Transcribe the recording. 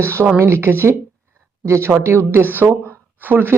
আমি লিখেছি, যে ছটি উদ্দেশ্য ফুলফিল।